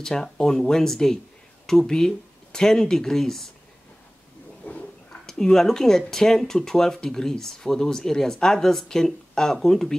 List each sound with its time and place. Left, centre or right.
0.0 s speech: centre
4.6 s a sound: left
5.2 s speech: centre